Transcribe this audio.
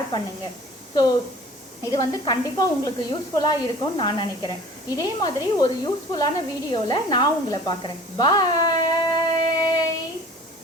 பண்ணுங்கள். ஸோ இது வந்து கண்டிப்பாக உங்களுக்கு யூஸ்ஃபுல்லாக இருக்கும்னு நான் நினைக்கிறேன். இதே மாதிரி ஒரு யூஸ்ஃபுல்லான வீடியோவில் நான் உங்களை பார்க்குறேன். பாய்.